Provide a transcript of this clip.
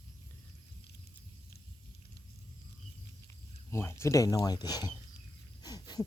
ห่วย คือได้น้อยแท้